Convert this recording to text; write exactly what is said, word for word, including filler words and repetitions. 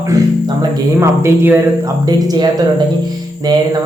നമ്മളെ game update ചെയ്യാ update ചെയ്യാത്തവരുണ്ടെങ്കിൽ നേരെ.